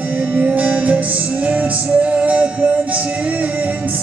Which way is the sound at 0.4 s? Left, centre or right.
Right.